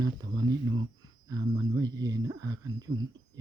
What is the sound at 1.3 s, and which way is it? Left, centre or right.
Speech, centre.